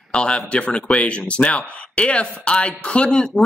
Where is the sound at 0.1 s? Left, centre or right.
Centre.